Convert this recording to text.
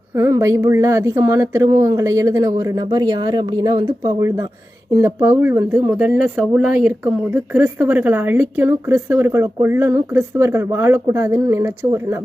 பைபிளில் அதிகமான திருமுகங்களை எழுதின ஒரு நபர் யார் அப்படின்னா வந்து பவுல் தான். இந்த பவுல் வந்து முதல்ல சவுலாக இருக்கும்போது கிறிஸ்தவர்களை அழிக்கணும், கிறிஸ்தவர்களை கொல்லணும், கிறிஸ்தவர்கள் வாழக்கூடாதுன்னு நினச்ச ஒரு நபர்.